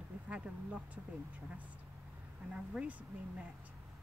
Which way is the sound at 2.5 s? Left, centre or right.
Centre.